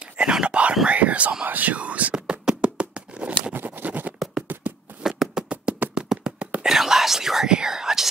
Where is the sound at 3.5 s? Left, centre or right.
Right.